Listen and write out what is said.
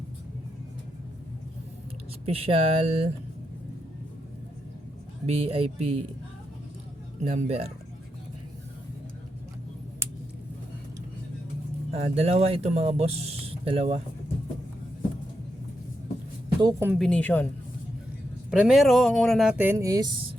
Special VIP number. Dalawa ito mga boss, dalawa. Two combination. Primero, ang una natin is